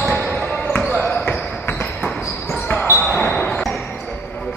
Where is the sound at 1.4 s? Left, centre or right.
Left.